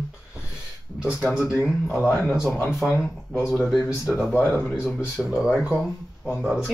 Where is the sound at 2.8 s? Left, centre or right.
Centre.